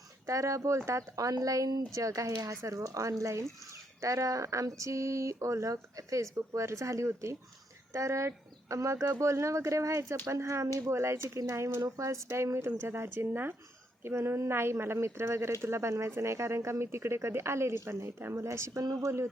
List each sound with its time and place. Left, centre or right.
0.3 s speech: right